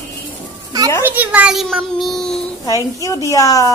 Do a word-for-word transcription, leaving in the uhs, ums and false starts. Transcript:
Happy Diwali mummy. Thank you Diya.